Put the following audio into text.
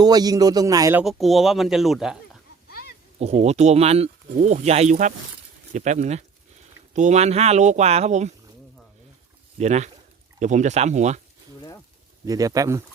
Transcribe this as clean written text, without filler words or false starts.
รู้ว่ายิงโดนตรงไหนเราก็กลัวว่ามันจะหลุดอ่ะ โอ้โห ตัวมันโอ้โหใหญ่อยู่ครับ เดี๋ยวแป๊บหนึ่งนะ ตัวมัน5 โลกว่าครับผม เดี๋ยวนะ เดี๋ยวผมจะซ้ำหัว เดี๋ยวแป๊บนึง